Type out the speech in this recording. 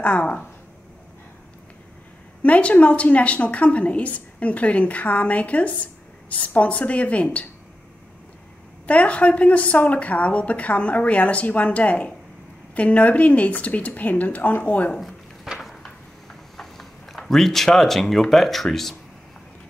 Hour. Major multinational companies, including car makers, sponsor the event. They are hoping a solar car will become a reality one day. Then nobody needs to be dependent on oil. Recharging your batteries.